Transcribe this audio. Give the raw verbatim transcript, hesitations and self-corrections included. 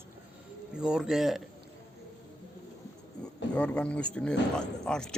Yorgaya, yorganın üstünü.